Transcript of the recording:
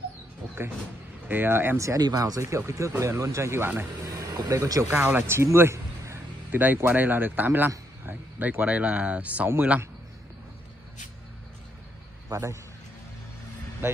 Ok. Thì em sẽ đi vào giới thiệu kích thước liền luôn cho anh chị bạn này. Cục đây có chiều cao là 90. Từ đây qua đây là được 85. Đấy, đây qua đây là 65. Và đây.